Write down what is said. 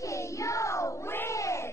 You win!